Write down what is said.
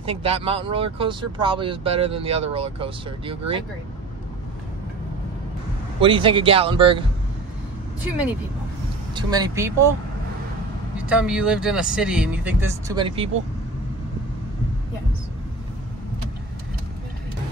I think that mountain roller coaster probably is better than the other roller coaster. Do you agree? I agree. What do you think of Gatlinburg? Too many people. Too many people? You tell me you lived in a city and you think this is too many people? Yes.